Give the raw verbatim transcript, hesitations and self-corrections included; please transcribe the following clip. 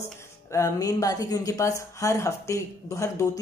Main बात है कि उनके पास हर हफ्ते, हर दो।